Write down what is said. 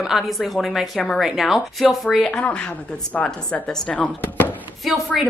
I'm obviously holding my camera right now. Feel free, I don't have a good spot to set this down. Feel free to